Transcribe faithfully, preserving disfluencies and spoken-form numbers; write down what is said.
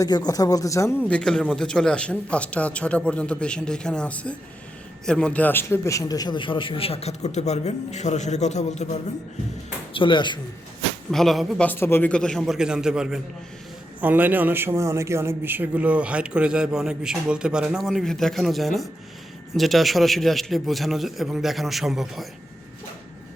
কেউ কথা বলতে চান, বিকেলের মধ্যে চলে আসেন। পাঁচটা ছয়টা পর্যন্ত পেশেন্ট এখানে আছে। এর মধ্যে আসলে পেশেন্টের সাথে সরাসরি সাক্ষাৎ করতে পারবেন, সরাসরি কথা বলতে পারবেন। চলে আসুন, ভালো হবে, বাস্তব অভিজ্ঞতা সম্পর্কে জানতে পারবেন। অনলাইনে অনেক সময় অনেকে অনেক বিষয়গুলো হাইড করে যায় বা অনেক বিষয় বলতে পারে না, অনেক বিষয় দেখানো যায় না, যেটা সরাসরি আসলে বোঝানো এবং দেখানো সম্ভব হয়।